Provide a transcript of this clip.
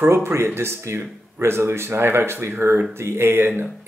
Appropriate dispute resolution. I have actually heard the